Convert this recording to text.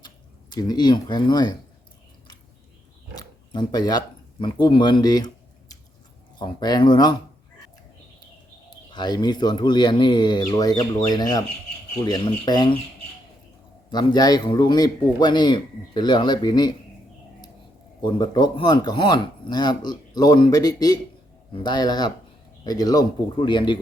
กิ๋นอี้แควนน้อย มันประหยัด มันกุ้มเงินดี ของแปงด้วยเนาะ ใผมีสวนทุเรียนนี่รวยครับรวยนะครับ ทุเรียนมันแปง ลำไยของลุงนี่ปลูกไว้นี่เป๋นเรื่องแล้วปี๋นี้ ฝนบ่ตกฮ้อนก็ฮ้อนนะครับ หล่นไปติ๊กๆ ได้แล้วครับ ไปจะล่มปลูกทุเรียนดีกว่า